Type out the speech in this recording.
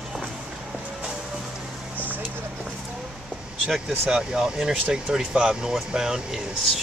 Check this out, y'all. Interstate 35 northbound is